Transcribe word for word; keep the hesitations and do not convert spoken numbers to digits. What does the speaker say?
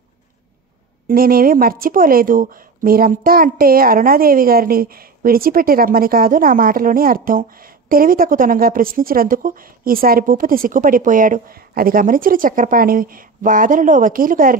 నేనేమీ మర్చిపోలేదు. మీరంతా అంటే అరుణాదేవి గారిని విడిచిపెట్టి రమ్మని కాదు నా మాటలోని అర్థం. తెలివి తక్కువతనంగా ప్రశ్నించినందుకు ఈసారి భూపతి సిగ్గుపడిపోయాడు. అది గమనించిన చక్రపాణి వాదనలో వకీలు గారి